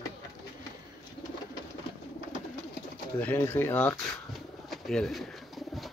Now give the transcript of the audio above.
देखिए इसकी आँख ये देखें।